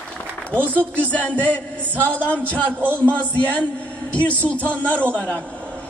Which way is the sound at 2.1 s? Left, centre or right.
Centre.